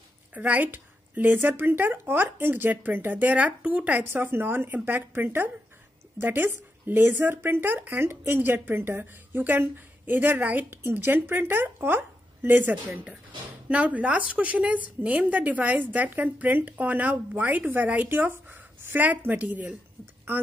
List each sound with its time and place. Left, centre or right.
0.3 s a woman's voice: right
4.0 s a woman's voice: right